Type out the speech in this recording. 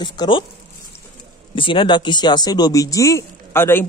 Kerut. Di sini ada Kisiase 2 biji, ada.